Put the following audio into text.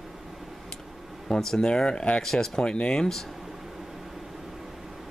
Once in there, access point names.